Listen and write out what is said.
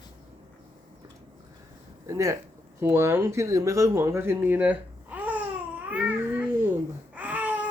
อันเนี้ยหวงชิ้นอื่นไม่ค่อยหวงเท่าชิ้นนี้นะ